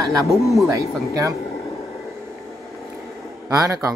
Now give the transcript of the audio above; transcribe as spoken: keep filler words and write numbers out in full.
Là bốn mươi bảy phần trăm. Đó, nó còn.